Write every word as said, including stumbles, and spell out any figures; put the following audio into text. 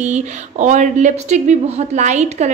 और लिपस्टिक भी बहुत लाइट कलर।